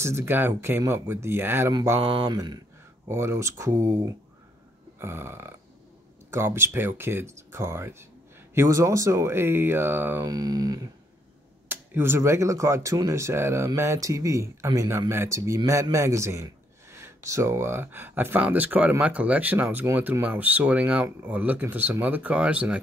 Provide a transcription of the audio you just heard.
This is the guy who came up with the atom bomb and all those cool Garbage Pail Kids cards. He was also a regular cartoonist at Mad TV. I mean, not Mad TV, Mad Magazine. So I found this card in my collection. I was going through I was sorting out or looking for some other cards, and I